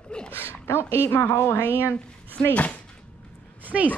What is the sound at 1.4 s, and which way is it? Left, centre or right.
Speech, left.